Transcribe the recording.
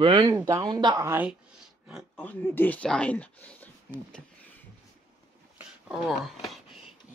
Burn down the eye, not on this side. Oh.